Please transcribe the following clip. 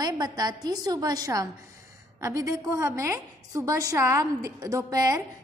बताती सुबह शाम। अभी देखो, हमें सुबह, शाम, दोपहर।